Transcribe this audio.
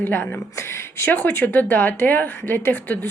Глянемо. Ще хочу додати для тих, хто